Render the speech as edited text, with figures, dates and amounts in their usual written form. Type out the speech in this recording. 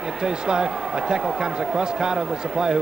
Too slow. A tackle comes across. Carter was the player who